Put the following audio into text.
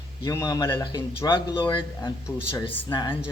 Yung mga malalaking drug lord and pushers na andyan.